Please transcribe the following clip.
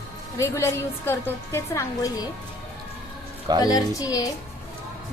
Regular use करतो तेच रांगोळी आहे. काळी. कलरची आहे.